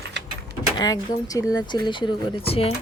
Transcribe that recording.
একদম চিল্লাচিল্লি শুরু করেছে।